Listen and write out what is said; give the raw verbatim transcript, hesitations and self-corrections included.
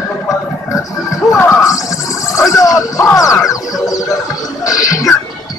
スパイダーパンチ。